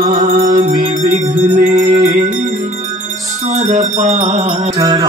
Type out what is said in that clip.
Vighneshwar.